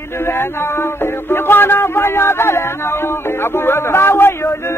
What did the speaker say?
Ikono fanyo bele na o. Bawo yolu.